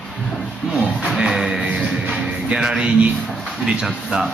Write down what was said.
もう、ギャラリーに入れちゃった。